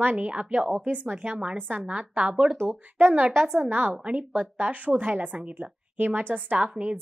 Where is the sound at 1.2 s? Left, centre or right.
Centre.